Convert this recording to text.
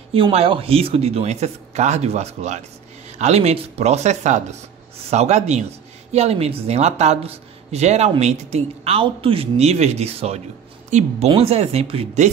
e um maior risco de doenças cardiovasculares. Alimentos processados, salgadinhos e alimentos enlatados geralmente têm altos níveis de sódio. E bons exemplos.